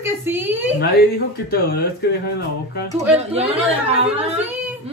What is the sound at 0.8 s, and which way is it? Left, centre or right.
Speech, left.